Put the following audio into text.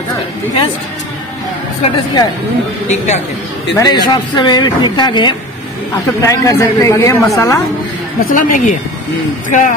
Test, इसका test क्या है? ठीक ठाक है। मेरे हिसाब से भी ठीक ठाक है। आप सब ट्राई कर सकते हैं। ये मसाला मैगी है। इसका।